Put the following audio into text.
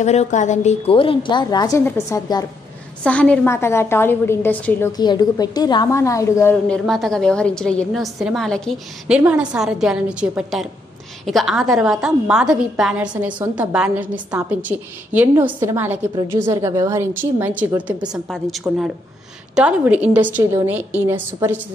ఎవరో కాదండి, గోరంట్ల రాజేంద్ర ప్రసాద్ గారు. సహనిర్మాతగా టాలీవుడ్ ఇండస్ట్రీలోకి అడుగుపెట్టి రామానాయుడు గారు నిర్మాతగా వ్యవహరించిన ఎన్నో సినిమాలకి నిర్మాణ సారథ్యాలను చేపట్టారు. ఇక ఆ తర్వాత మాధవి బ్యానర్స్ అనే సొంత బ్యానర్ని స్థాపించి ఎన్నో సినిమాలకి ప్రొడ్యూసర్గా వ్యవహరించి మంచి గుర్తింపు సంపాదించుకున్నాడు. టాలీవుడ్ ఇండస్ట్రీలోనే ఈయన సుపరిచిత.